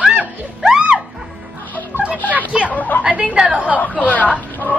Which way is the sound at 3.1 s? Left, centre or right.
Right.